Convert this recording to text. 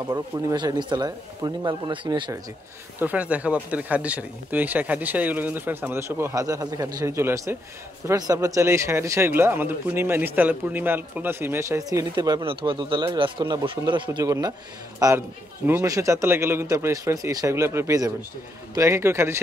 আবারও পূর্ণিমা শাড়ি নিচতলায় পূর্ণিমা আলপনা সিমের শাড়ি। তো ফ্রেন্ডস, দেখাবো আপনাদের খাড্ডি শাড়ি। তো এই খাড্ডি শাড়িগুলো কিন্তু ফ্রেন্ডস আমাদের সব হাজার হাজার খাড্ডি শাড়ি চলে আসছে। তো ফ্রেন্ডস, আপনারা চাইলে এই খাড্ডি শাড়িগুলো আমাদের পূর্ণিমা নিচতলায় পূর্ণিমা আলপনা সিমের শাড়ি থেকে নিতে পারবেন, অথবা দোতলায় রাজকন্যা, বসুন্ধরা, সূর্যকন্যা আর নূর ম্যানশন চারতলায় গেলেও কিন্তু আপনার ফ্রেন্ডস এই শাড়িগুলো আপনারা পেয়ে যাবেন। তো এক এক করে খাড্ডি।